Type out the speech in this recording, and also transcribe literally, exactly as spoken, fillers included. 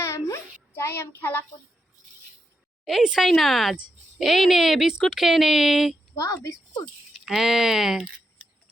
যাই, আমি খেলা করি। এই সাইনাজ, এই নে বিস্কুট খেয়ে নে। Wow, biscuit. হ্যাঁ।